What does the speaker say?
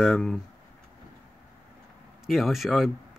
Yeah, I